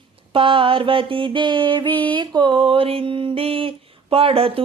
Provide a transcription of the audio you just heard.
పార్వతీదేవి కోరింది. పడతు.